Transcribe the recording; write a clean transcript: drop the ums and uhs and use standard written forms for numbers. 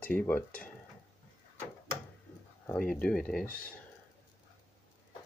But how you do it is.